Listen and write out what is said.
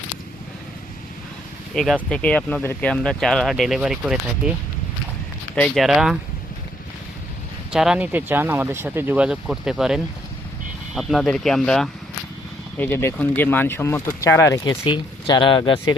এই গাছ থেকে আপনাদেরকে আমরা চারা ডেলিভারি করে থাকি। তাই যারা চারা নিতে চান আমাদের সাথে যোগাযোগ করতে পারেন। আপনাদেরকে আমরা এই যে দেখুন যে মানসম্মত চারা রেখেছি, চারা গাছের।